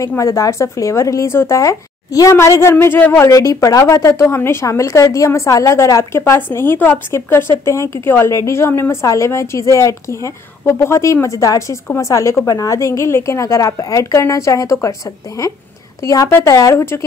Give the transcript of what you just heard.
एक मज़ेदार सा फ्लेवर रिलीज़ होता है। ये हमारे घर में जो है वो ऑलरेडी पड़ा हुआ था तो हमने शामिल कर दिया मसाला। अगर आपके पास नहीं तो आप स्किप कर सकते हैं, क्योंकि ऑलरेडी जो हमने मसाले में चीज़ें ऐड की हैं वो बहुत ही मज़ेदार सी इसको मसाले को बना देंगी, लेकिन अगर आप ऐड करना चाहें तो कर सकते हैं। तो यहाँ पर तैयार हो चुकी।